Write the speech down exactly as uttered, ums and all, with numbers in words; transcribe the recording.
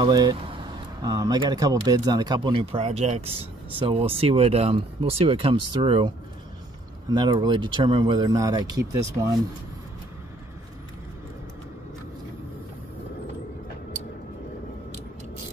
It. Um, I got a couple bids on a couple new projects, so we'll see what um, we'll see what comes through, and that'll really determine whether or not I keep this one.